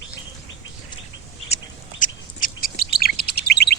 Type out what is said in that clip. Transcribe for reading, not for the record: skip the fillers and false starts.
(no speech)